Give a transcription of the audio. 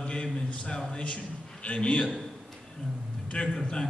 Gave me salvation. Amen. And in particular, thank